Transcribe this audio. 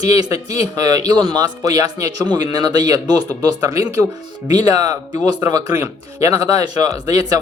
Цієї статті Ілон Маск пояснює, чому він не надає доступ до старлінків біля півострова Крим. Я нагадаю, що, здається,